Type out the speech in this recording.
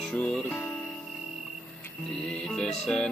Sciur, ti te se.